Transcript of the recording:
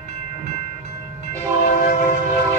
(no speech)